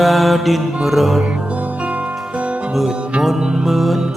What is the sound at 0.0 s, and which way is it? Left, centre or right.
Mantra, centre.